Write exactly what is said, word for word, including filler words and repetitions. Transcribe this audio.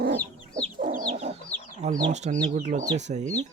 Almost అన్ని గుడ్లు వచ్చేసాయి.